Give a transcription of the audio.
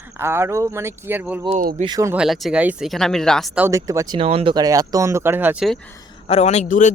আরও মানে কি আর বলবো, ভীষণ ভয় লাগছে গাইস। এখানে আমি রাস্তাও দেখতে পাচ্ছি না অন্ধকারে, এত অন্ধকারে আছে। আর অনেক দূরে।